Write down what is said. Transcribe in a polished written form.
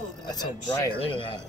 That's so bright. Look at that.